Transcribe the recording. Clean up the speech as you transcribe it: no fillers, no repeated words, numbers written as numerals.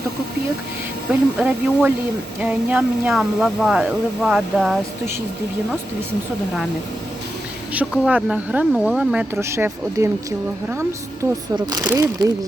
Копійок. Равіолі ням-ням левада 106,90 800 грамів. Шоколадна гранола Метро Шеф 1 кг 143,90.